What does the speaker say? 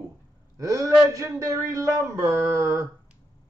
Legendary Lumber.